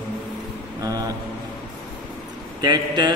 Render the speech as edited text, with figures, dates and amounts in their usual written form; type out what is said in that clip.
Cactus.